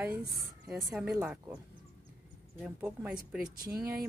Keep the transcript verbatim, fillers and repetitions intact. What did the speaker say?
Mas essa é a Melaco, ó. Ela é um pouco mais pretinha e